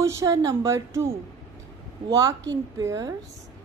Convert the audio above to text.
Question number 2. Walk in pairs.